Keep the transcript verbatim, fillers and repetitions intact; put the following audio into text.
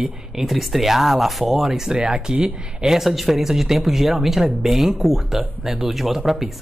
Entre estrear lá fora, estrear aqui, essa diferença de tempo geralmente ela é bem curta, né, do De Volta pra Pista.